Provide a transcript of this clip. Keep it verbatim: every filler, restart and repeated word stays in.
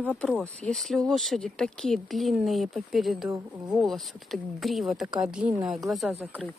Вопрос. Если у лошади такие длинные по переду волосы, вот эта грива такая длинная, глаза закрыты.